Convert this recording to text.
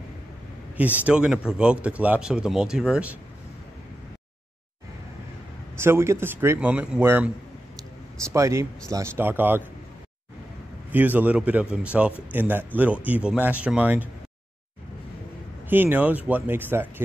He's still going to provoke the collapse of the multiverse? So we get this great moment where Spidey slash Doc Ock views a little bit of himself in that little evil mastermind. He knows what makes that kid